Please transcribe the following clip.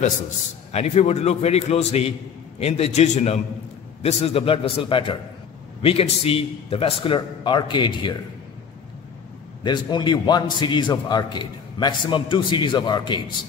Vessels. And if you were to look very closely in the jejunum, this is the blood vessel pattern. We can see the vascular arcade here. There is only one series of arcade, maximum two series of arcades.